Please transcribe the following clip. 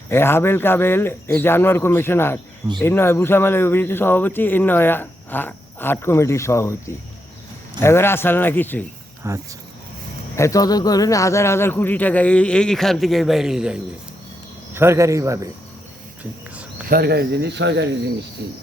এই হাবেল কাবেল, এই জানোয়ার কমিশনার, এই নয় ভুসামাল অফিসের সভাপতি, এই নয় আর্ট কমিটির সভাপতি। এবারে আসাল না কিছুই। আচ্ছা। তত করবেন হাজার হাজার কোটি টাকা এইখান থেকে বাইরে যাইবে সরকারিভাবে। ঠিক আছে। সরকারি জিনিস, সরকারি জিনিস ঠিক।